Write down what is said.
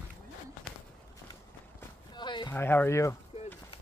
Hi, how are you? Good.